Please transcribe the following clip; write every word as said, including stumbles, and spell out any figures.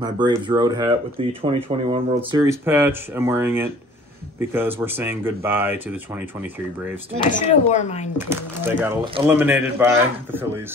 My Braves road hat with the twenty twenty-one World Series patch. I'm wearing it because we're saying goodbye to the twenty twenty-three Braves today. I should have wore mine too. They got el- eliminated by the Phillies.